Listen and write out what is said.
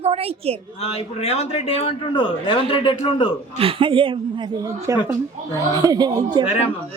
కూడా ఇచ్చారు. ఇప్పుడు రేవంత్ రెడ్డి ఏమంటుండు? రేవంత్ రెడ్డి ఎట్లుండు? ఏం మరి ఏం చెప్పను, ఏం చెప్పను. సరే అమ్మా.